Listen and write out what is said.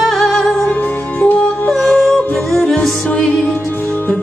Whoa, bittersweet.